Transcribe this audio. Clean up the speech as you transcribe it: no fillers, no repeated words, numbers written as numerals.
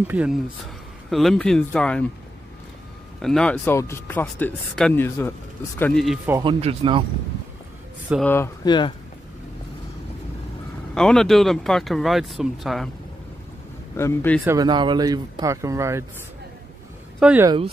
Olympians time. And now it's all just plastic Scanias, Scania E400s now. So, yeah. I want to do them park and rides sometime. B7 RLE park and rides. So yeah, we'll